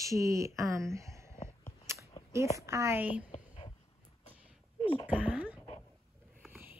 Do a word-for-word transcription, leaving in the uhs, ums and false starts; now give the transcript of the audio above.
She, um, if I, Mika,